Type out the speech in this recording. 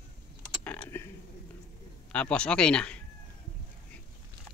Yan. Tapos okay na.